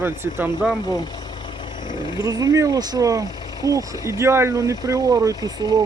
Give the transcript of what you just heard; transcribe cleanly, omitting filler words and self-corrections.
Там дамбо. Зрозуміло, що плуг ідеально не приорує ту солому.